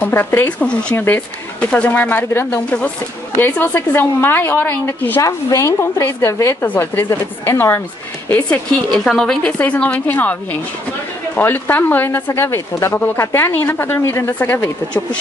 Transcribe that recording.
Comprar três conjuntinhos desse e fazer um armário grandão pra você. E aí, se você quiser um maior ainda, que já vem com três gavetas, olha, três gavetas enormes. Esse aqui, ele tá R$ 96,99, gente. Olha o tamanho dessa gaveta. Dá pra colocar até a Nina pra dormir dentro dessa gaveta. Deixa eu puxar.